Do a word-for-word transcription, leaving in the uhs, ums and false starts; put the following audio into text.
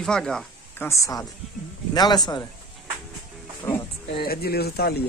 Devagar, cansado. Né, Alessandra? Pronto. É. Edileuza tá ali.